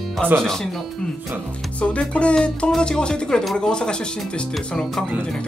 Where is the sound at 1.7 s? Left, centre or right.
Left.